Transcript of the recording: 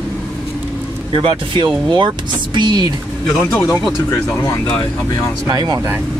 You're about to feel warp speed. Yo, don't go too crazy. I don't want to die. I'll be honest. No, you won't die.